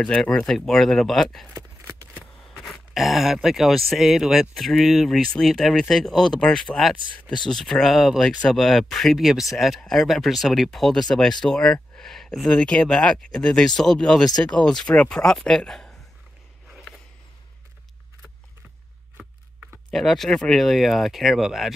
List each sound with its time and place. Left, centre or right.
0.0 s speech: centre
1.5 s a sound: right
2.9 s speech: centre
19.9 s speech: centre